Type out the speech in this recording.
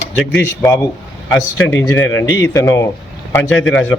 జగదీష్ బాబు assistant engineer అండి. ఇతను పంచాయతీరాజ్లో.